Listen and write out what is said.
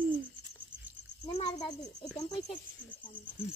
ને મારા દાદુ એ તેમ પૈસા.